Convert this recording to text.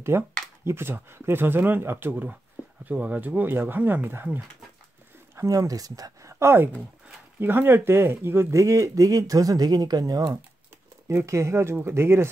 어때요? 이쁘죠? 그래서 전선은 앞쪽으로 와가지고 얘하고 합류합니다. 합류하면 되겠습니다. 아이고, 이거 합류할 때 이거 4개, 전선 4개니까요. 이렇게 해가지고 4개를.